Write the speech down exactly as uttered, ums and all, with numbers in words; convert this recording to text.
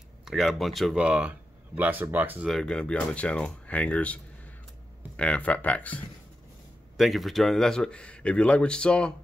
I got a bunch of uh, blaster boxes that are gonna be on the channel, hangers, and fat packs. Thank you for joining. That's what. If you like what you saw,